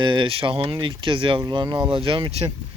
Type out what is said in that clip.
Şaho'nun ilk kez yavrularını alacağım için.